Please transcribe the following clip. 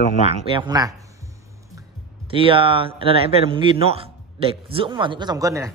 Loảng loảng của em không nào. Thì lần này em về là 1000 nọ để dưỡng vào những cái dòng gân này này.